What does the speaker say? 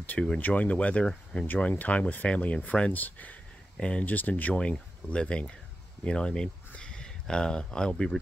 To enjoying the weather, enjoying time with family and friends, and just enjoying living. You know what I mean? I'll be